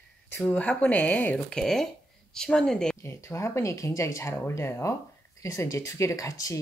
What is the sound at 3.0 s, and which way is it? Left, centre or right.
Speech, left.